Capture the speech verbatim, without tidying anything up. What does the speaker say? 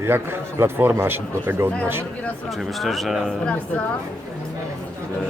Jak Platforma się do tego odnosi? Znaczy, myślę, że